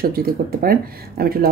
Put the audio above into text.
সবজিতে করতে পারেন। আমি একটু।